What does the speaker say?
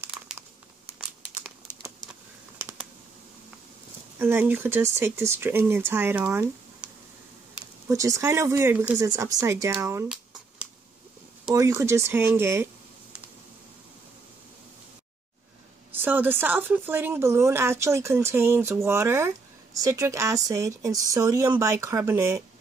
And then you could just take the string and tie it on, which is kind of weird because it's upside down. Or you could just hang it. So the self-inflating balloon actually contains water, citric acid, and sodium bicarbonate.